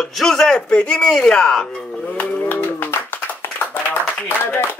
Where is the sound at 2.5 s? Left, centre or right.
Left.